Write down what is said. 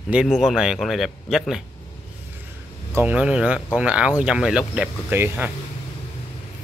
Nên mua con này, con này đẹp nhất này. Con nó nữa, con nó áo hơi nhăm này lốc đẹp cực kỳ ha.